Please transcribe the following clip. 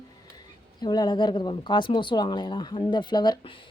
எவ்வளோ அழகாக இருக்குது பாருங்க. காஸ்மோஸ் சொல்லுவாங்களே அந்த ஃப்ளவர்.